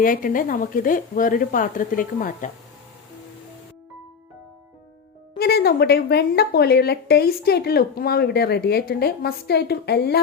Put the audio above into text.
ആയിട്ടുണ്ട്. നമുക്കിത് വേറൊരു പാത്രത്തിലേക്ക് മാറ്റാം. അങ്ങനെ നമ്മുടെ വെണ്ണ പോലെയുള്ള ടേസ്റ്റി ആയിട്ടുള്ള ഉപ്പുമാവ് ഇവിടെ റെഡി ആയിട്ടുണ്ട്. മസ്റ്റായിട്ടും.